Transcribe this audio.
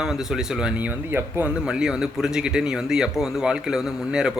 வந்து சொல்லுவேன். நீ வந்து எப்போ வந்து மல்லியை வந்து புரிஞ்சுக்கிட்டு நீ வந்து எப்போ வந்து வாழ்க்கையில் வந்து முன்னேற.